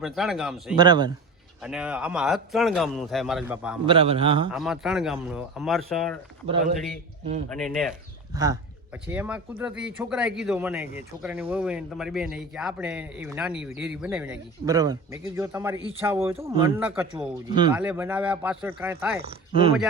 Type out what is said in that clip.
આપણે ત્રણ ગામ છે. અને આમાં હક ત્રણ ગામનું થાય મહારાજ બાપા આમાં. બરાબર, હા હા. આમાં ત્રણ ગામનું, અમરસર, બંધડી અને નેર. પછી એમાં કુદરતી છોકરાએ કીધું મને કે છોકરાની વહુ હોય ને તમારી બેન એ કે આપણે એવી નાની એવી ડેરી બનાવી નાખી. મેં કીધું જો તમારી ઈચ્છા હોય તો મન ન કચવું હોવું જોઈએ, કાલે બનાવ્યા પાછળ કાંઈ થાય તો મજા.